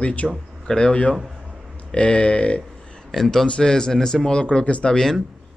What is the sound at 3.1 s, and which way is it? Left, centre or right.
Speech, centre.